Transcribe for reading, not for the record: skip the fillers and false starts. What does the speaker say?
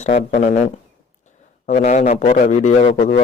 Start பண்ணணும். அதனால் நான் போடுற வீடியோவை பொதுவாக.